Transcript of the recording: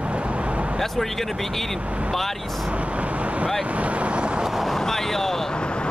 That's where you're gonna be eating bodies, right? My